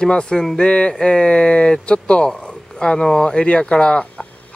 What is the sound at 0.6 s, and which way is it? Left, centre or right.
Speech, left.